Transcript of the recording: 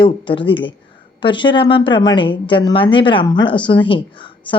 उत्तर दिले. परशुरामांप्रमाणे जन्माने ब्राह्मण असूनही.